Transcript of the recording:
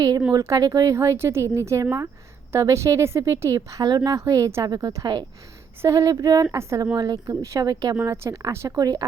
মূল কারিগরি হয় যদি নিজের মা, তবে সেই রেসিপিটি ভালো না হয়ে যাবে কোথায়? So hello everyone, আসসালামু আলাইকুম। সবাই কেমন আছেন? আশা করি।